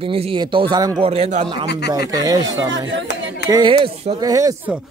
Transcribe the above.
Y todos salen corriendo. No, hombre, ¿qué es eso, man? ¿Qué es eso? ¿Qué es eso?